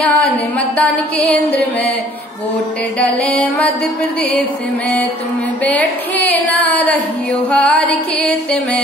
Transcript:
मतदान केंद्र में, वोट डले मध्य प्रदेश में, तुम बैठे ना रहियो हार खेत में।